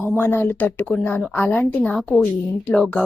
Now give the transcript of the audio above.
అవమానాలు తట్టుకున్నాను. అలాంటి నాకు ఈ ఇంట్లో.